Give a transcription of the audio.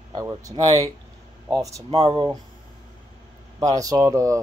I work tonight, off tomorrow. But I saw the